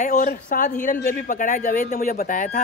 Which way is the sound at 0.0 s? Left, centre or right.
Left.